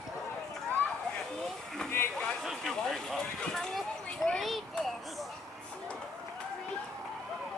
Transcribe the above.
Doing very well. I'm gonna read this. 2, 3.